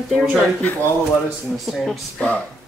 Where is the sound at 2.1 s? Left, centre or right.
Centre.